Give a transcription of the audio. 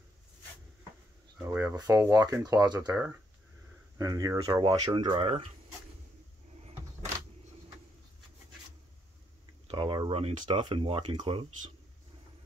So we have a full walk-in closet there. And here's our washer and dryer. With all our running stuff and walking clothes.